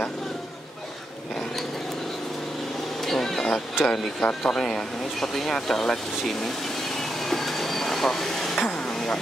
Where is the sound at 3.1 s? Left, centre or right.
Centre.